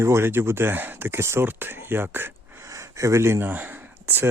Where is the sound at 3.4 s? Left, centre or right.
Right.